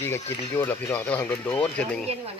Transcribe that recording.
ก็กินอยู่ล่ะพี่น้องแต่ว่าหังโดนๆเทื่อหนึง เย็นก่อน